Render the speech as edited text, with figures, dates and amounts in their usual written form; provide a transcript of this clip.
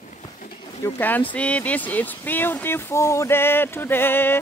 You can see this is beautiful day today.